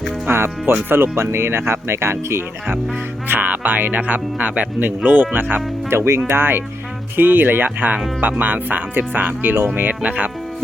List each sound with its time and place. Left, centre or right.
0.3 s speech: right
3.2 s speech: right
5.9 s speech: right